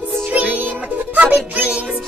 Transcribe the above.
Stream, Puppet Dreams.